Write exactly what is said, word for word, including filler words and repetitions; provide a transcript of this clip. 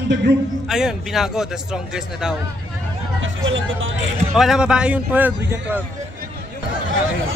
The group. Ayun, binago. The strongest na daw. Kasi walang babae. Walang babae yung twelve, Region twelve.